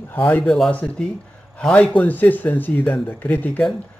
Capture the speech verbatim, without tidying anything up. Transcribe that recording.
High velocity, high consistency than the critical.